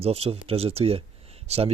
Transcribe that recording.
Lodowców prezentuje sami.